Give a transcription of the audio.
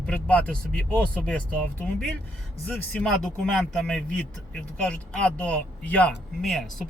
Придбати собі особисто автомобіль з всіма документами від, як то кажуть, А до Я. Ми.